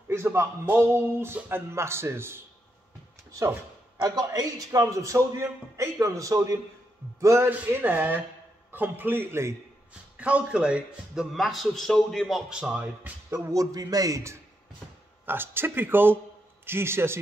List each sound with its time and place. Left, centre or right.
0.1 s a man's voice: right
4.0 s a man's voice: right
7.4 s speech: right
10.1 s speech: centre
11.3 s a man's voice: centre
13.3 s a man's voice: right
15.2 s a man's voice: right